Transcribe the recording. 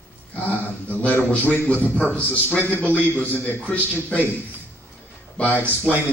The letter was written with the purpose of strengthening believers in their Christian faith by explaining